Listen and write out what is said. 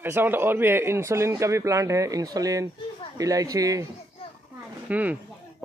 ऐसा मतलब और भी है, इंसुलिन का भी प्लांट है, इंसुलिन, इलायची।